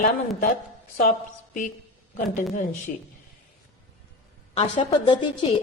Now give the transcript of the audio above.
म्हणतात सॉफ्ट पीक कंटिन्जन्सी. अशा पद्धतीची.